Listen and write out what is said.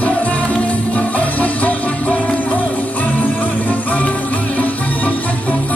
(no speech)